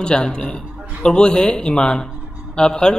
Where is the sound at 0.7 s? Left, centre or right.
Right.